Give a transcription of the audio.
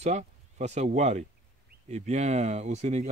Fassa Wari. Eh bien, au Sénégal.